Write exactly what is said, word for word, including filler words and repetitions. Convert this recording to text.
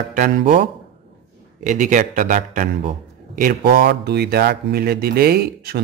টানবো, এদিকে একটা দাগ টানবো। এরপর দুই দাগ মিলে দিলেই।